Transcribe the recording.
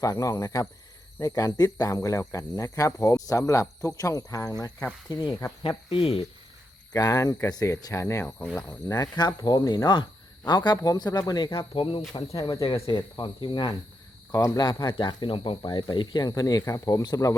ฝากน้องนะครับ ในการติดตามกันแล้วกันนะครับผมสำหรับทุกช่องทางนะครับที่นี่ครับแฮปปี้ การเกษตร Channel ของเรานะครับผมนี่เนาะเอาครับผมสำหรับวันนี้ครับผมหนุ่มขวัญชัยมาใจเกษตรพร้อมทีมงานขออำลาผ้าจากพี่น้องปองไปไปเพียงเท่านี้ครับผมสำหรับ